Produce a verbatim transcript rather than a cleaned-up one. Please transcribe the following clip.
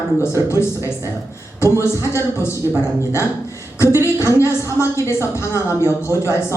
하는 것을 볼 수가 있어요. 본문 사 절을 보시기 바랍니다. 그들이 광야 사막길에서 방황하며 거주할 성.